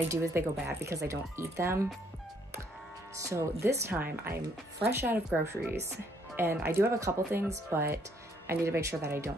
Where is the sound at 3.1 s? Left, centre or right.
Right.